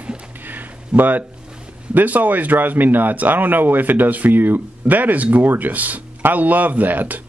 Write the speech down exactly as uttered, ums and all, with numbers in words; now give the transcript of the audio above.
But this always drives me nuts. I don't know if it does for you. That is gorgeous. I love that.